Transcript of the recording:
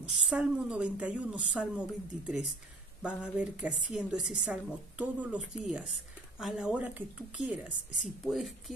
Salmo 91, Salmo 23. Van a ver que haciendo ese salmo todos los días, a la hora que tú quieras, si puedes,